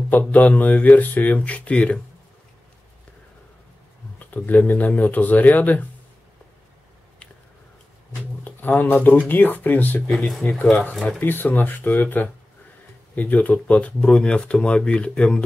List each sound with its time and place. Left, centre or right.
0.3 s speech: left
4.2 s speech: left
8.5 s a sound: left
9.3 s speech: left
10.0 s speech: centre